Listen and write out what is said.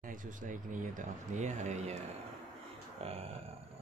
ហើយសួស្តីគ្នាយើងទាំងអស់គ្នាហើយ។